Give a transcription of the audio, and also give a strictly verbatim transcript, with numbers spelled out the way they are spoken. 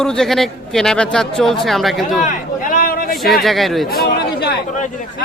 গরু যেখানে কেনা বেচা চলছে, আমরা কিন্তু সে জায়গায় রয়েছি।